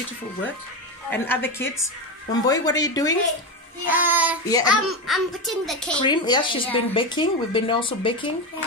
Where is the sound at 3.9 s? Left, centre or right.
Centre.